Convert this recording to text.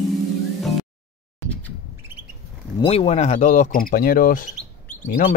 Muy buenas a todos, compañeros. Mi nombre